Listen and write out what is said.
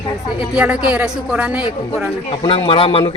এতিয়ালৈকে এৰেষ্টো কৰা নাই, একো কৰা নাই। আপোনাক মাৰা মানুহ।